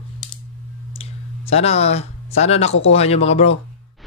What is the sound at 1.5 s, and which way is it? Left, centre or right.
Speech, centre.